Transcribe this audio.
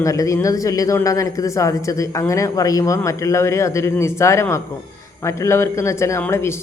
നല്ലത് ഇന്നത് ചൊല്ലിയത് കൊണ്ടാണ് എനിക്കിത് സാധിച്ചത്. അങ്ങനെ പറയുമ്പോൾ മറ്റുള്ളവർ അതൊരു നിസ്സാരമാക്കും. മറ്റുള്ളവർക്കെന്ന് വെച്ചാൽ നമ്മളെ.